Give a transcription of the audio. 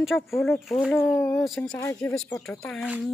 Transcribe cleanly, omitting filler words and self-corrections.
Bolo-bolo sing saiki wis padha tangi.